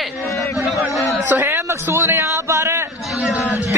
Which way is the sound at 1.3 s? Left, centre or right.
Right.